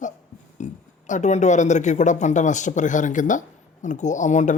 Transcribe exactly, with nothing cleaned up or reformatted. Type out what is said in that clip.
అటువంటి వారందరికీ కూడా పంట నష్టపరిహారం కింద మనకు అమౌంట్.